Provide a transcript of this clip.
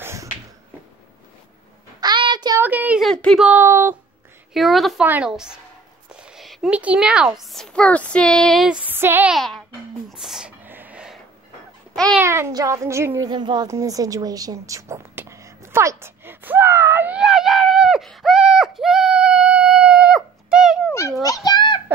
I have telekinesis, people! Here are the finals. Mickey Mouse versus Sans. And Jonathan Jr. is involved in this situation. Fight! Ding!